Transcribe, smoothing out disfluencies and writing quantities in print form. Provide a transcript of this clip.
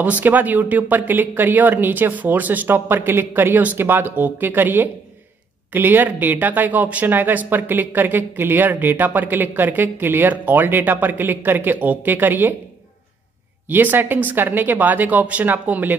अब उसके बाद YouTube पर क्लिक करिए और नीचे फोर्स स्टॉप पर क्लिक करिए, उसके बाद ओके करिए। क्लियर डेटा का एक ऑप्शन आएगा, इस पर क्लिक करके क्लियर डेटा पर क्लिक करके clear all data पर क्लिक करके ओके करिए। ये सेटिंग्स करने के बाद एक ऑप्शन आपको मिलेगा।